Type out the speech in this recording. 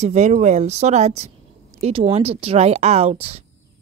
Very well so that it won't dry out.